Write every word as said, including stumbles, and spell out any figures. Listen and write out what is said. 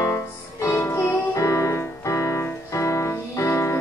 Speaking.